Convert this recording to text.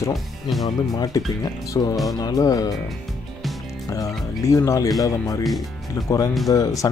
நீங்கள் வந்து மாட்டிப்பீங்க. ஸோ அதனால் லீவு நாள் இல்லாத மாதிரி இல்லை குறைந்த.